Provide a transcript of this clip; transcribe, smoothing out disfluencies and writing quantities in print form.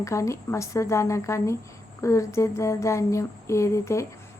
కానీ వస్త్రదానం కానీ కుదిరితే ధాన్యం ఏదైతే.